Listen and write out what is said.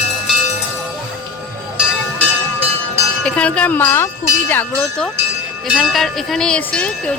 এখানকার মা খুবই জাগ্রত। এখানে এসে কেউ